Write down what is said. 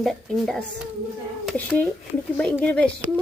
Indus. പക്ഷേ എനിക്ക് ഭയങ്കര വിഷമം.